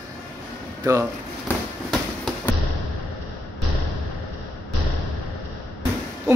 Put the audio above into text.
तो।